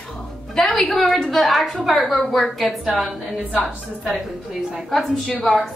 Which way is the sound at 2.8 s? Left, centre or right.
Centre.